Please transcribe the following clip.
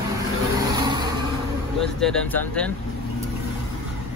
So, you want to tell them something?